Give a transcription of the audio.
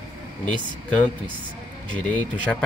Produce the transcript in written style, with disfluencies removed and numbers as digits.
Nesse canto direito já